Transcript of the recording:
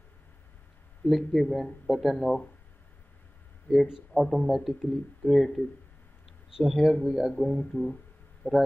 Click event button off, it's automatically created. So here we are going to write.